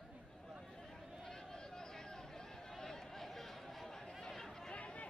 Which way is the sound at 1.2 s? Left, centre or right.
Centre.